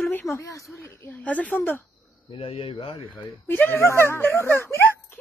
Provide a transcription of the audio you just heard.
Lo mismo. Hacia el fondo. Mira, ahí hay varios. Ahí. Mira la roja, mira.